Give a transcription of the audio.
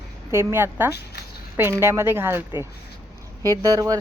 ते मी आता पेंड्यामध्ये घालते. हे दरवर्षी.